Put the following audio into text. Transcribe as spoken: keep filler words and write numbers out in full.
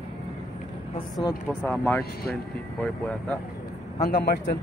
Sa susunod po sa March twenty-four po yata. Hanggang March.